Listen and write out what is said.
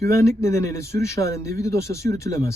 Güvenlik nedeniyle sürüş halinde video dosyası yürütülemez.